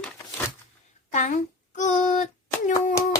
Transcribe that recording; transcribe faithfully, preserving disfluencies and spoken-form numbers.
깡, 끝. 안녕.